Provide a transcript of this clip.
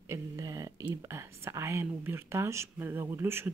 يبقى سقعان وبيرتعش، ما ازودلوش.